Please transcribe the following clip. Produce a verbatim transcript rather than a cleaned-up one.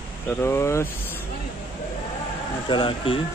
Terus ada lagi.